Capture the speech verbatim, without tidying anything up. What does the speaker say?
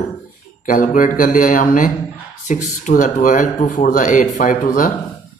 Calculate कर लिया है हमने, six two ज़ा twelve, two four ज़ा eight, five to ज़ा।